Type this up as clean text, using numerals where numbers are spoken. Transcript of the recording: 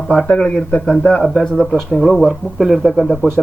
ಪಾಠಗಳಿಗಿರ್ತಕ್ಕಂಥ ಅಭ್ಯಾಸದ ಪ್ರಶ್ನೆಗಳು, ವರ್ಕ್ಬುಕ್ದಲ್ಲಿರ್ತಕ್ಕಂಥ ಕ್ವಶನ್.